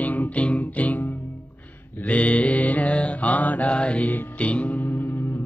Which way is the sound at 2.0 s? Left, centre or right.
Left.